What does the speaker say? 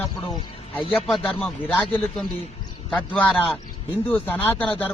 అప్పుడు అయ్యప్ప ధర్మం విరాజిల్లుతుంది. తద్వారా హిందూ సనాతన ధర్మం.